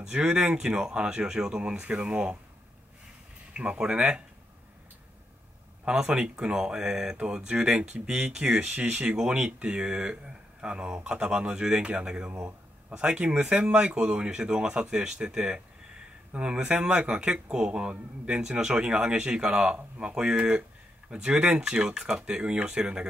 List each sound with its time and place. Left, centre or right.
0.0 s speech: centre
3.5 s speech: centre
5.9 s speech: centre